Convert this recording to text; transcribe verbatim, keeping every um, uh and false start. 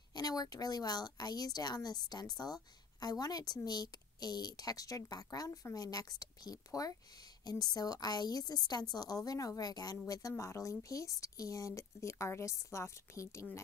And it worked really well. I used it on the stencil. I wanted to make a textured background for my next paint pour, and so I used the stencil over and over again with the modeling paste and the Artist's Loft painting knife.